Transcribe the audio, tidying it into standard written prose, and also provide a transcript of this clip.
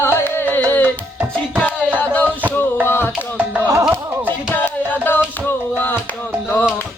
গায়ে। ছিটাইয়া দাও সোয়া চন্দন, ছিটাইয়া দাও সোয়া চন্দন।